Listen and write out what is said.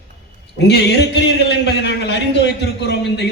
இங்கே இருக்கிறீர்கள் என்பதை நாங்கள் அறிந்து வைத்திருக்கிறோம். இந்த